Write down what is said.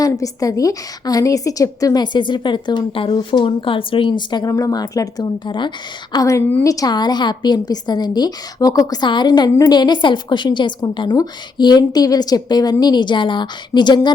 అనిపిస్తుంది అనేసి చెప్తూ మెసేజ్లు పెడుతూ ఉంటారు. ఫోన్ కాల్స్లో, ఇన్స్టాగ్రామ్లో మాట్లాడుతూ ఉంటారా, అవన్నీ చాలా హ్యాపీ అనిపిస్తుందండి. ఒక్కొక్కసారి నన్ను నేనే సెల్ఫ్ క్వశ్చన్ చేసుకుంటాను, ఏంటి వీళ్ళు చెప్పేవన్నీ నిజాలా, నిజంగా?